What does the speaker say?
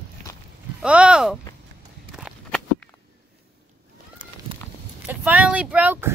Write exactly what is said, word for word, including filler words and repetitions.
Oh! It finally broke.